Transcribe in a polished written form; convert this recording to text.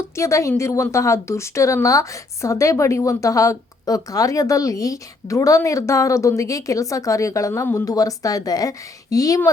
ಕೃತ್ಯದ ಹಿಂದಿರುವಂತಹ ದುಷ್ಟರನ್ನ ಸದೆ ಬಡಿಯುವಂತಹ ಕಾರ್ಯದಲ್ಲಿ ದೃಢ ನಿರ್ಧಾರದೊಂದಿಗೆ ಕೆಲಸ ಕಾರ್ಯಗಳನ್ನು ಮುಂದುವರಿಸ್ತಾ ಇದೆ. ಈ.